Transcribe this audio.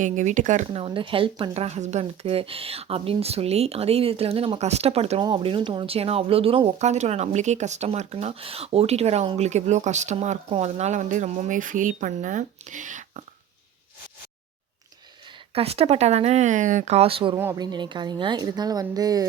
எங்கள் வீட்டுக்காரருக்கு நான் வந்து ஹெல்ப் பண்ணுறேன் ஹஸ்பண்டுக்கு அப்படின்னு சொல்லி. அதே விதத்தில் வந்து நம்ம கஷ்டப்படுத்துகிறோம் அப்படின்னு தோணுச்சு. ஏன்னா அவ்வளோ தூரம் உட்காந்துட்டு வர நம்மளுக்கே கஷ்டமாக இருக்குன்னா ஓட்டிகிட்டு வர அவங்களுக்கு எவ்வளோ கஷ்டமாக இருக்கும். அதனால் வந்து ரொம்பவுமே ஃபீல் பண்ணேன். கஷ்டப்பட்டால் தானே காசு வரும் அப்படின்னு நினைக்காதீங்க. இருந்தாலும் வந்து.